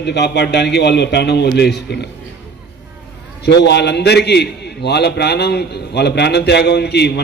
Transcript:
కాపాడడానికి వాళ్ళు ప్రాణం వదిలేసుకున్నారు. సో వాళ్ళందరికీ వాళ్ళ ప్రాణ త్యాగానికి.